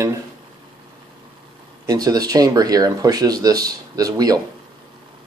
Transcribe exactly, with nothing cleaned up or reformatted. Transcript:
Into this chamber here and pushes this, this wheel.